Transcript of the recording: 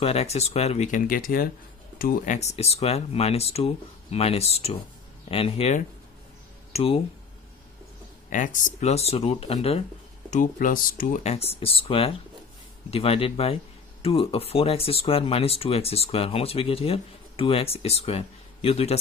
Square x square, we can get here 2x square minus 2 minus 2, and here 2x plus root under 2 plus 2x square divided by 2 4x square minus 2x square. How much we get here? 2x square. यो दुईटा।